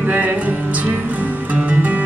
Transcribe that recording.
There too.